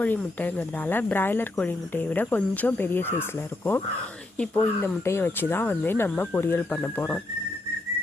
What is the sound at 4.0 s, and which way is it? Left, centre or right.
Speech, centre.